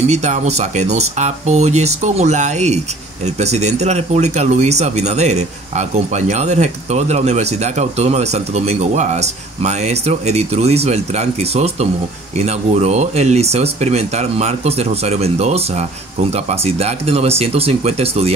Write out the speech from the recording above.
Invitamos a que nos apoyes con un like. El presidente de la República, Luis Abinader, acompañado del rector de la Universidad Autónoma de Santo Domingo UAS, maestro Editrudis Beltrán Crisóstomo, inauguró el Liceo Experimental Marcos de Rosario Mendoza, con capacidad de 950 estudiantes.